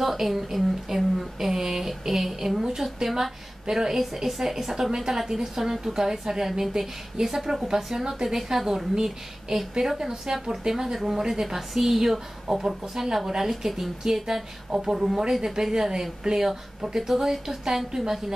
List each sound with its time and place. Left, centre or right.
0.0 s a woman's voice: centre
11.4 s a woman's voice: centre